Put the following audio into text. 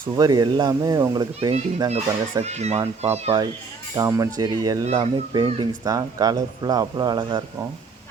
சுவர் எல்லாமே உங்களுக்கு பெயிண்டிங் தான். அங்கே பாருங்கள், சக்திமான், பாப்பாய், டாம் அண்ட் ஜெர்ரி எல்லாமே பெயிண்டிங்ஸ் தான். கலர்ஃபுல்லாக அவ்வளோ அழகாக இருக்கும்.